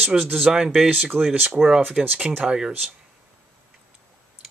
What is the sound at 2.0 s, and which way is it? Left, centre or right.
Speech, centre.